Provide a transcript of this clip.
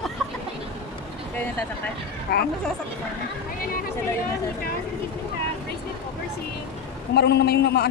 Kaya nasasaktan? Ha? Nasasaktan. Siya daw yung nasasaktan. Bracelet overseas. Kung marunong naman yung.